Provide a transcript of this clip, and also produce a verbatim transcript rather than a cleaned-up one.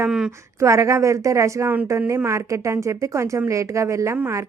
త్వరగా వెళ్తే రష్గా ఉంటుంది మార్కెట్ అని చెప్పి కొంచెం లేట్గా వెళ్ళాం. మార్కెట్.